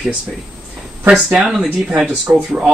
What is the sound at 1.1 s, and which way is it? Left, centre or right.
Speech, centre.